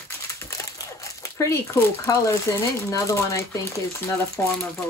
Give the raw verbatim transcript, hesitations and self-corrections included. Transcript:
Pretty cool colors in it. Another one I think is another form of a